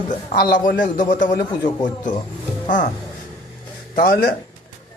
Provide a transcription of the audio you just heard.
আল্লাহ বলে, দেবতা বলে পুজো করতো। হ্যাঁ, তাহলে।